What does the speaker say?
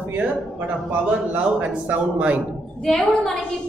Fear, but of power, love, and sound mind. దేవుడు మనకి.